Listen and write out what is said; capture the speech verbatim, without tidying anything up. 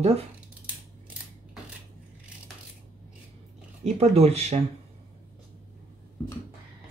И подольше.